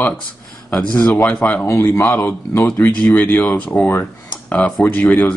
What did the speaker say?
This is a Wi-Fi only model, no 3G radios or 4G radios.